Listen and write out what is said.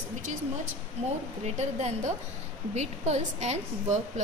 Which is much more greater than the bit pulse and word.